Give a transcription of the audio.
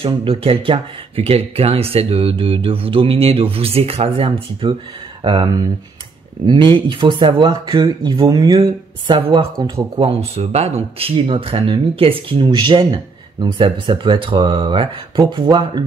De quelqu'un, puis quelqu'un essaie de vous dominer, de vous écraser un petit peu. Mais il faut savoir qu'il vaut mieux savoir contre quoi on se bat, donc qui est notre ennemi, qu'est-ce qui nous gêne. Donc ça peut être, voilà, pour pouvoir